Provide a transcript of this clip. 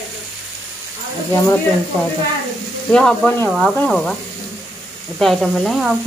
ଆଜି ଆମର ତିନିଟା ଆଇଟମ୍। ସିଏ ହେବନି ଆଉ, ଆଉ କାହିଁ ହେବ ବା? ଏତେ ଆଇଟମ୍ ହେଲେ ହିଁ ଆଉ।